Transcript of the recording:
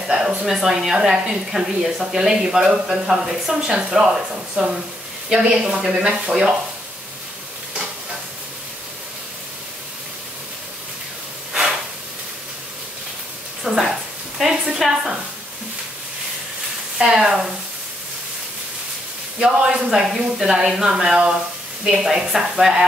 Och som jag sa innan, jag räknar inte kalorier så att jag lägger bara upp en tallrik som känns bra liksom. Som jag vet om att jag blir mätt på, ja. Som sagt, jag är inte så kräsen. Jag har ju som sagt gjort det där innan med att veta exakt vad jag